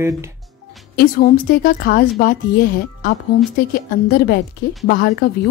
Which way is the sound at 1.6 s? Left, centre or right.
Left.